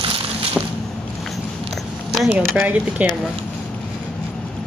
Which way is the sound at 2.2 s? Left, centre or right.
Right.